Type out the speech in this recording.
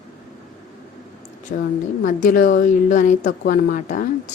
చూడండి, మధ్యలో ఇల్లు అనేది తక్కువ అనమాట.